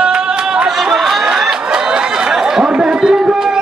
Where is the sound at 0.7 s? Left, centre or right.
Centre.